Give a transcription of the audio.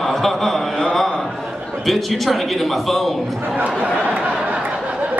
Bitch, you're trying to get in my phone.